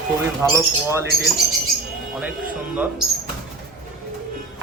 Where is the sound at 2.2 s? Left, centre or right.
Centre.